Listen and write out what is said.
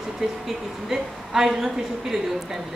Teşvik ettiği için de ayrıca teşekkür ediyorum kendilerine.